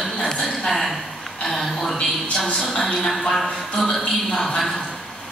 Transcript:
Là rất là ổn định trong suốt bao nhiêu năm qua. Tôi vẫn tin vào văn học.